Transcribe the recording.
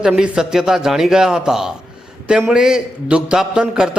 તેમની સત્યતા જાણી ગયા હતા. તેમણે દુગ્ધાપતન કરતા.